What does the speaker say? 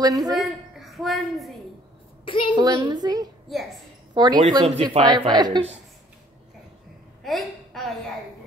Flimsy? Flimsy. Flimsy? Yes. 40 flimsy firefighters. Okay. Ready? Oh, yeah.